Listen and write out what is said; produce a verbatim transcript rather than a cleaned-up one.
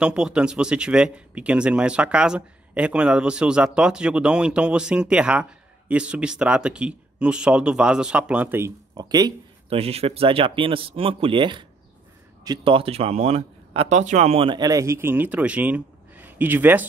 Então, portanto, se você tiver pequenos animais em sua casa, é recomendado você usar torta de algodão ou então você enterrar esse substrato aqui no solo do vaso da sua planta aí, ok? Então a gente vai precisar de apenas uma colher de torta de mamona. A torta de mamona, ela é rica em nitrogênio e diversos